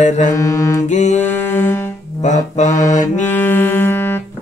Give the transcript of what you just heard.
रंगे पपानी।